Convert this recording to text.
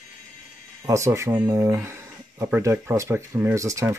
Also from Upper Deck Prospect Premieres, this time.